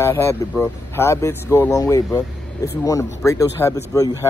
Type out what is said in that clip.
Bad habit, bro. Habits go a long way, bro. If you want to break those habits, bro, you have.